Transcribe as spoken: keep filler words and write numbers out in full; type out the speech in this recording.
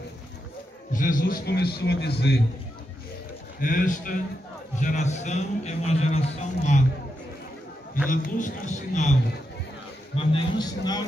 Jesus começou a dizer: esta geração é uma geração má. Ela busca um sinal, mas nenhum sinal.